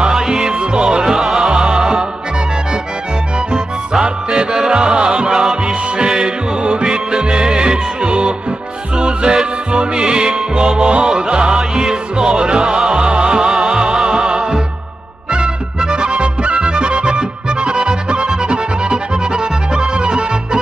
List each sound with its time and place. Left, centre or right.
0.1 s music: centre
0.6 s music: right
1.0 s music: centre
1.5 s music: right
4.0 s music: right
5.3 s music: centre
6.6 s music: right
11.7 s music: centre
12.4 s music: right
12.6 s music: centre
13.0 s music: right
13.4 s music: centre
14.1 s music: right